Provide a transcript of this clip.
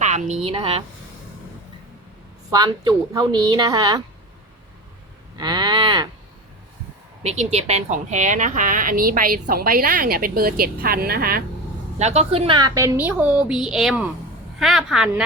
ตามนี้นะคะ ความจุเท่านี้นะคะ Made in Japan ของแท้นะคะ อันนี้ใบสองใบล่างเนี่ยเป็นเบอร์7,000นะคะ แล้วก็ขึ้นมาเป็นมิโฮ BM 5,000นะ